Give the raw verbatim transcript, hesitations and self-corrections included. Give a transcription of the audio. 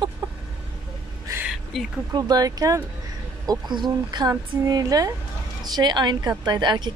İlkokuldayken okulun kantiniyle şey aynı kattaydı. Erkek.